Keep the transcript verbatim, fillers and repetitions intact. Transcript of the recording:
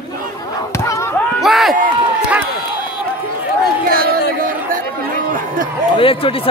अब एकचोटि।